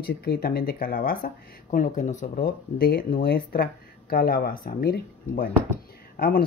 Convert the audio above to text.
Cheesecake también de calabaza con lo que nos sobró de nuestra calabaza. Miren, bueno, vámonos.